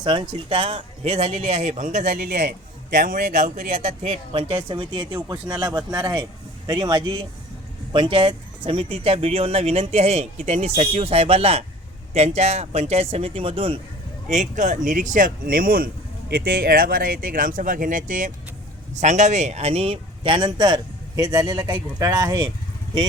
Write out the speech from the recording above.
सहनशीलता हे झालेली आहे, भंग झालेली आहे. त्यामुळे गावकरी आता थेट पंचायत समिती येथे उपोषणाला बसणार आहे. तरी माझी पंचायत समितीच्या BDOंना विनंती आहे की त्यांनी सचिव साहेबाला त्यांच्या पंचायत समितीमधून एक निरीक्षक नेमून येथे येळाबारा येथे ग्रामसभा घेण्याचे सांगावे आणि त्यानंतर हे झालेला काही घोटाळा आहे हे.